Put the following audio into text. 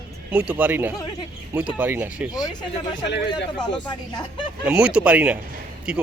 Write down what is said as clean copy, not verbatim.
মুই তো পারি না, মুই তো পারি না, শেষ। বরিশালের ভাষা মুই অত ভালো পারি না। না, মুই তো পারি না। কি।